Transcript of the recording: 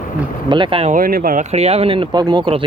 ભલે કાંઈ હોય નહીં, પણ રખડી આવે ને એને પગ મોકરો થઈ.